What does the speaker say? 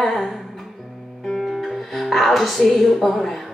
I'll just see you around.